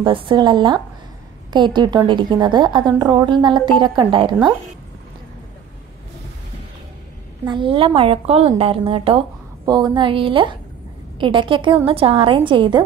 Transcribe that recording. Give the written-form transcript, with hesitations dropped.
ബസ്സുകളെല്ലാം കയറ്റി വിട്ടുകൊണ്ടിരിക്കുന്നത്. അതുകൊണ്ട് റോഡിൽ നല്ല തിരക്കുണ്ടായിരുന്നു. നല്ല മഴക്കോളുണ്ടായിരുന്നു കേട്ടോ പോകുന്ന വഴിയിൽ. ഇടയ്ക്കൊക്കെ ഒന്ന് ചാറുകയും ചെയ്ത്.